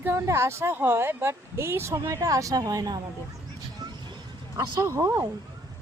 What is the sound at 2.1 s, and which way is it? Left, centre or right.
Speech, right.